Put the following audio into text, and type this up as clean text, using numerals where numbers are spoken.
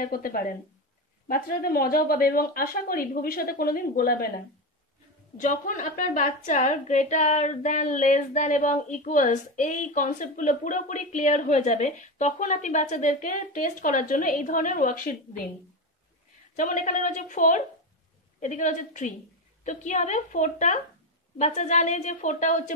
করতে পারেন। বাচ্চারা মজাও পাবে এবং আশা করি ভবিষ্যতে কোনোদিন গোলাবে না। যখন আপনার বাচ্চার greater than, less than এবং ইকুয়ালস এই কনসেপ্টগুলো পুরোপুরি ক্লিয়ার হয়ে যাবে, তখন আপনি বাচ্চাদেরকে টেস্ট করার জন্য এই ধরনের ওয়ার্কশিট দিন। যেমন এখানে রয়েছে 4, এদিকে রয়েছে 3। তো কি হবে, 4টা বাচ্চা জানে যে 4টা হচ্ছে।